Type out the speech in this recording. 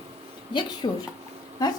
Якщо ж